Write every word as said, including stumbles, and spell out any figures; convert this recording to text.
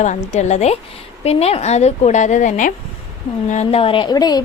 വന്നിട്ടുള്ളത്. പിന്നെ അത് കൂടാതെ തന്നെ എന്താ പറയുക, ഇവിടെ.